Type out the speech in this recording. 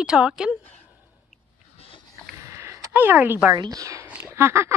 Talking. Hi, Harley Barley.